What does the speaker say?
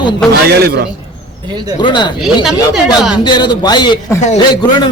ಹೇಳಿ ಬ್ರೋ. ಗುರುಣ. ಈಗ ನಮ್ದು ಹೇಳು. ನಿಂದೆ ಇರೋದು ಬಾಯಿ. ಏ ಗುರುಣ.